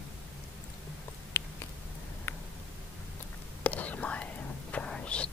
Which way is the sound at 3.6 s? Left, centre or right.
Left.